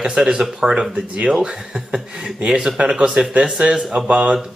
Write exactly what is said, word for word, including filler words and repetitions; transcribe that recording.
I said, is a part of the deal. The Ace of Pentacles, if this is about